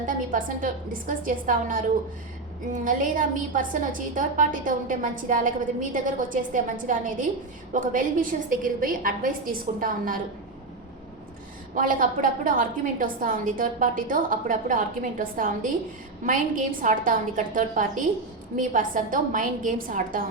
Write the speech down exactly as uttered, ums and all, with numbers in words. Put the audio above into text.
మీ పర్సన్తో డిస్కస్ చేస్తూ ఉన్నారు. లేదా మీ పర్సన్ వచ్చి థర్డ్ పార్టీతో ఉంటే మంచిదా, లేకపోతే మీ దగ్గరకు వచ్చేస్తే మంచిదా అనేది ఒక వెల్ విషర్స్ దగ్గరికి పోయి అడ్వైస్ తీసుకుంటా ఉన్నారు. వాళ్ళకి అప్పుడప్పుడు ఆర్గ్యుమెంట్ వస్తూ ఉంది థర్డ్ పార్టీతో, అప్పుడప్పుడు ఆర్గ్యుమెంట్ వస్తూ ఉంది. మైండ్ గేమ్స్ ఆడుతూ ఉంది ఇక్కడ థర్డ్ పార్టీ మీ పర్సన్తో మైండ్ గేమ్స్ ఆడుతూ.